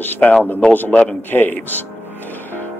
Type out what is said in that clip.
Found in those 11 caves.